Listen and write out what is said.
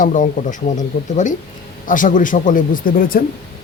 আমরা অঙ্কটা সমাধান করতে পারি। আশা করি সকলে বুঝতে পেরেছেন।